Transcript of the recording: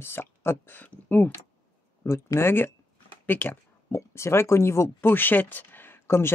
Ça, hop, ou l'autre mug, impeccable. Bon, c'est vrai qu'au niveau pochette, comme